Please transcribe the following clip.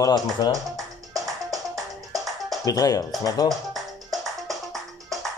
مثلا بيتغير، سمعتوا؟